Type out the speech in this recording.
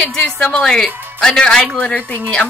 Do similar under eye glitter thingy. I'm